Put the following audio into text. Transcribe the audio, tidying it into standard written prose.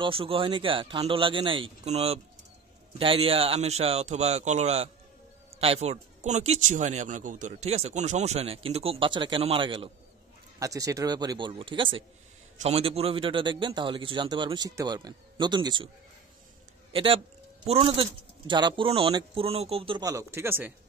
অসুখ হয়নি কা, ঠান্ডা লাগে নাই, কোনো ডায়রিয়া, আমেশা অথবা কলেরা, টাইফয়েড কোনো কিচ্ছু হয়নি আপনার কবুতরের, ঠিক আছে, কোনো সমস্যা হয় নাই, কিন্তু বাচ্চাটা কেন মারা গেল আজকে সেটার ব্যাপারে বলবো, ঠিক আছে। সময় দিয়ে পুরো ভিডিওটা দেখবেন, তাহলে কিছু জানতে পারবেন, শিখতে পারবেন নতুন কিছু। এটা পুরনো তো, যারা পুরনো, অনেক পুরনো কবুতর পালক, ঠিক আছে,